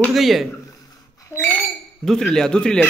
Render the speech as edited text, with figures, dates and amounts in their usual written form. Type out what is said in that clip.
टूट गई है, दूसरी ले आ, दूसरी ले आ।